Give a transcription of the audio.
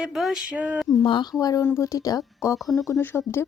বসো। মা হওয়ার অনুভূতিটা কখনো কোনো শব্দে।